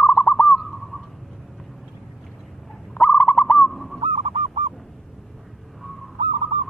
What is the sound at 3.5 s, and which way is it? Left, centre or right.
Owl, centre.